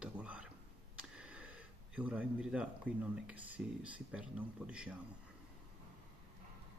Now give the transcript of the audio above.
Spettacolare. E ora in verità qui non è che si perda un po', diciamo.